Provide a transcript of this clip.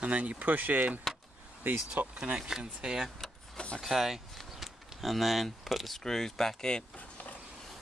And then you push in these top connections here, okay, and then put the screws back in.